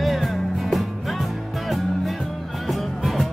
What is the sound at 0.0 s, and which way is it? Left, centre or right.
Music, centre.